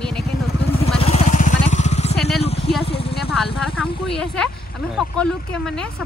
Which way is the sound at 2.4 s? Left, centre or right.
Centre.